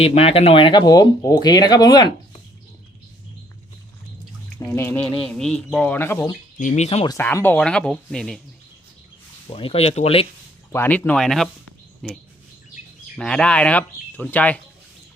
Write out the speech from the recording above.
รีบมากันหน่อยนะครับผมโอเคนะครับเพื่อนๆ นี่นี่นี่นี่มีอีกบ่อนะครับผมนี่มีทั้งหมด3บ่อนะครับผมนี่นี่ บ่อนี้ก็จะตัวเล็กกว่านิดหน่อยนะครับ นี่ มาได้นะครับ สนใจ